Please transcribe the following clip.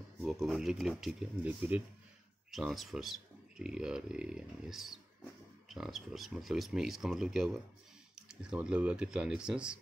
Vocabulary के लिए ठीक है। Liquidity transfers, TRANS transfers, मतलब इसमें इसका मतलब क्या हुआ, इसका मतलब हुआ कि ट्रांजेक्शन्स।